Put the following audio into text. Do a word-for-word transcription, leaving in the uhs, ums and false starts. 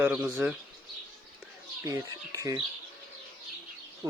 Bir, iki.